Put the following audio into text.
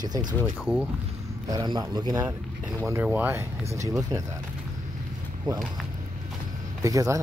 You think's really cool that I'm not looking at and wonder why isn't he looking at that? Well, because I